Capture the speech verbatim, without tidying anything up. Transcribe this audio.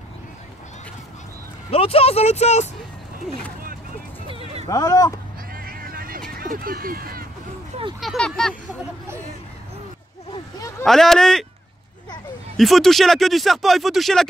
Dans l'autre sens, dans l'autre sens. Bah alors. Allez, allez. Il faut toucher la queue du serpent, il faut toucher la queue.